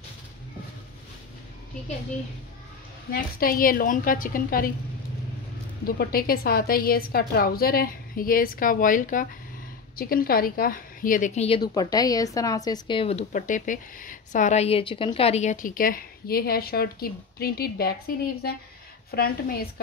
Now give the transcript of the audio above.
ठीक है जी। नेक्स्ट है ये लोन का चिकनकारी दुपट्टे के साथ है। ये इसका ट्राउज़र है, ये इसका वॉयल का चिकनकारी का, ये देखें ये दुपट्टा है, ये इस तरह से इसके दुपट्टे पे सारा ये चिकनकारी है, ठीक है। ये है शर्ट की printed back sleeves हैं, फ्रंट में इसका।